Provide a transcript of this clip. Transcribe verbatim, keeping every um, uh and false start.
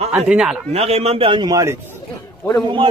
Ante nyala. Na ge mambe an nyumale. Wala.